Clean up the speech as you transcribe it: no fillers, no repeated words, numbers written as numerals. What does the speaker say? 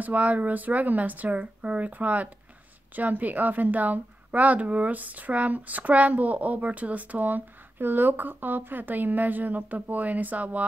Wild Rose Dragon Master, Rory cried, jumping up and down. Wild Rose scrambled over to the stone. He looked up at the image of the boy in his